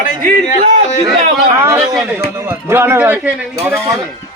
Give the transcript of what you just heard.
ইনকলাব জিন্দাবাদ। জনগণ।